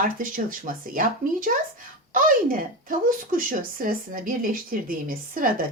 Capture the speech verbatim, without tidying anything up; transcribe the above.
Artış çalışması yapmayacağız. Aynı tavus kuşu sırasını birleştirdiğimiz sırada.